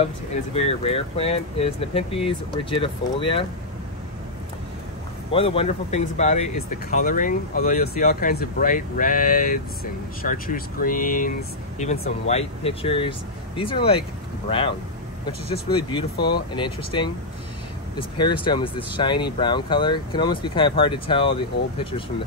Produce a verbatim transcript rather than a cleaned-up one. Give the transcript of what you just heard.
And is a very rare plant, is Nepenthes rigidifolia. One of the wonderful things about it is the coloring, although you'll see all kinds of bright reds and chartreuse greens, even some white pictures. These are like brown, which is just really beautiful and interesting. This peristome is this shiny brown color. It can almost be kind of hard to tell the old pictures from the